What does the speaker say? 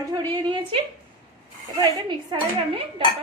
ঝরিয়ে নিয়েছি। এবার এটা মিক্সারে আমি ডাটা।